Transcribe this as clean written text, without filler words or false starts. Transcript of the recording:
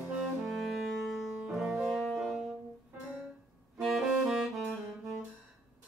(no speech)